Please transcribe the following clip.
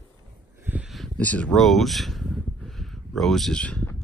This is Rose. Rose is